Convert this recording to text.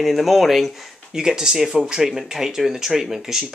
In the morning, you get to see a full treatment, Kate doing the treatment, because she's